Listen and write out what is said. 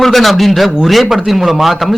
முருகன் அப்படின்ற ஒரே படத்தின் மூலமா தமிழ்